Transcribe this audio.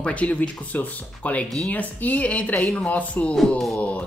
Compartilhe o vídeo com seus coleguinhas e entre aí no nosso